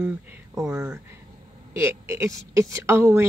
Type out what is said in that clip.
Or it's O-M.